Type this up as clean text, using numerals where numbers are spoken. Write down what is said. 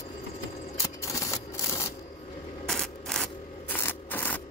(no speech)